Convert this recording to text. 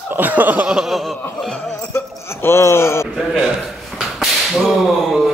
Whoa.